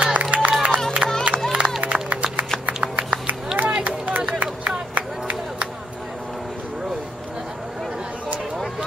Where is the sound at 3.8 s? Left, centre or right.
Right.